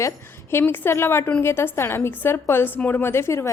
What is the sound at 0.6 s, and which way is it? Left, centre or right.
A woman's voice, left.